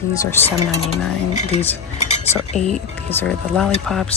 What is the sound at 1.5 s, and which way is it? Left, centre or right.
Cutlery, centre.